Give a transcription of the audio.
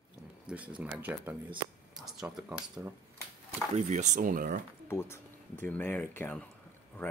This is my Japanese Stratocaster. The previous owner put the American